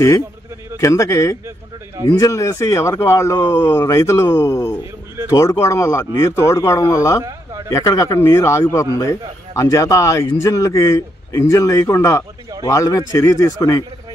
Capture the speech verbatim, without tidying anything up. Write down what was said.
కిందకి ఇంజిన్లు వేసి ఎవరికి వాళ్ళు రైతులు తోడుకోవడం వల్ల, నీరు తోడుకోవడం వల్ల ఎక్కడికక్కడ నీరు ఆగిపోతుంది. అందుచేత ఆ ఇంజిన్లకి ఇంజిన్లు వేయకుండా వాళ్ళ మీద చర్య తీసుకుని.